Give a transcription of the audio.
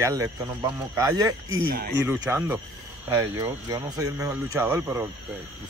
Esto nos vamos calle y luchando. O sea, yo no soy el mejor luchador, pero